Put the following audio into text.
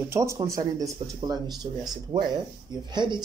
Your thoughts concerning this particular news story, as it were, you've heard it.